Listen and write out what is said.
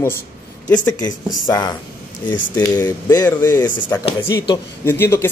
Este que está verde, este está cafecito. Y entiendo que